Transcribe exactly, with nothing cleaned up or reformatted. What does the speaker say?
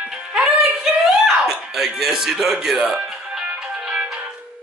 How do I get it out? I guess you don't get out.